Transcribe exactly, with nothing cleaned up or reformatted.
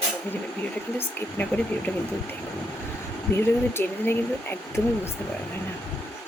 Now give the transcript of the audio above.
হয়ে যাবে। ভিডিওটা কিন্তু স্কিপ না করে ভিডিওটা কিন্তু দেখো। ভিডিওটা কিন্তু টেনে টেনে কিন্তু একদমই বুঝতে পারবে না।